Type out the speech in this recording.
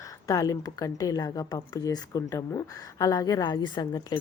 తాలింపు కంటే ఇలాగా పప్పు చేసుకుంటాము. అలాగే రాగి సంగట్లు.